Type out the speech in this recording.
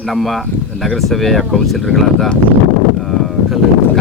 ನಮ್ಮ ನಗರಸಭೆಯ ಕೌನ್ಸಿಲರ್ಗಳಾದ.